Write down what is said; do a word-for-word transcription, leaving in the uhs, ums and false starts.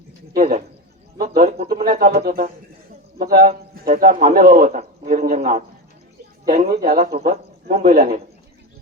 ते झाले. मग घरी कुटुंब नाही चालत होता. मग त्याचा मामे भाऊ होता निरंजन नाव, त्यांनी त्याला सोबत मुंबईला नेलं.